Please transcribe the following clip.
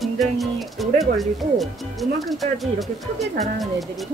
굉장히 오래 걸리고 요만큼까지 이렇게 크게 자라는 애들이.